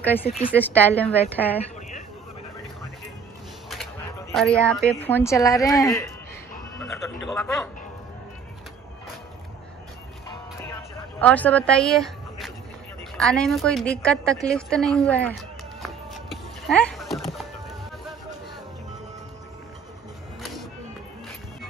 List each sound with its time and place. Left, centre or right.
0.0 s speech: centre
1.6 s a sound: centre
4.3 s speech: centre
7.3 s speech: centre
11.1 s speech: centre
14.5 s a sound: centre